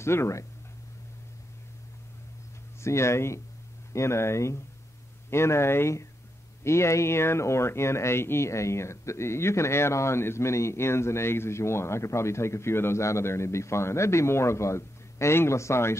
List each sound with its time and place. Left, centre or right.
0.0 s speech: left
2.8 s speech: left